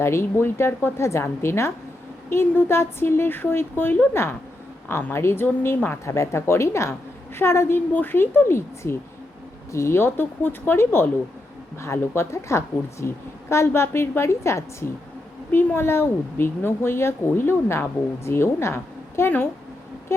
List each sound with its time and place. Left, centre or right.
0.0 s speech: left